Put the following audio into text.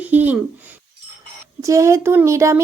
হিং। যেহেতু নিরামিষ।